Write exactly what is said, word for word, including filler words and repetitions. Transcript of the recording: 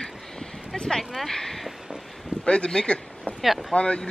Het spijt me. Beter mikken. Ja. Maar uh, jullie